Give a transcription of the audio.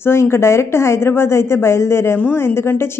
So ఇంకా direct Hyderabad అయితే బయలుదేరాము. ఎందుకంటే